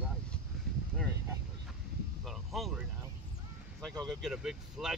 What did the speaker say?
Very happy. But I'm hungry now. I think I'll go get a big flag.